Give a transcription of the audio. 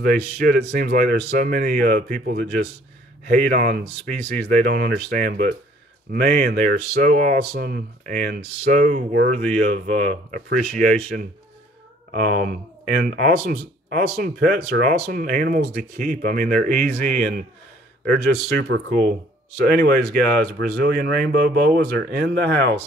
They should. It seems like there's so many people that just hate on species they don't understand, but man, they are so awesome and so worthy of appreciation. And awesome, awesome pets are awesome animals to keep. I mean, they're easy and they're just super cool. So anyways, guys, Brazilian rainbow boas are in the house.